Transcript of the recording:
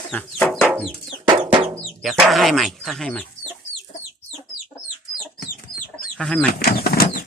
เดี๋ยวข้าให้ใหม่ ข้าให้ใหม่ ข้าให้ใหม่